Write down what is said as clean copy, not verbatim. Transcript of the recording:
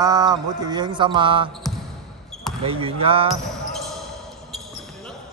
唔好掉以輕心啊！未完㗎。